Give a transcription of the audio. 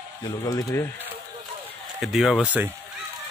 ये लोकल दिख रही है, ये दीवा वसई।